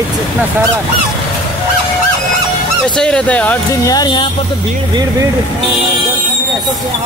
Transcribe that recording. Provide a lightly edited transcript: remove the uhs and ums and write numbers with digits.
इतना सारा ऐसा ही रहता है हर दिन यार। यहाँ पर तो भीड़ भीड़ भीड़।